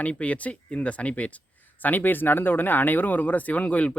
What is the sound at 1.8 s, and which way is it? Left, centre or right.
Speech, left.